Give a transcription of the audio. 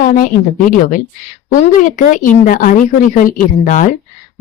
இந்த வீடியோவில் உங்களுக்கு இந்த அறிகுறிகள் இருந்தால்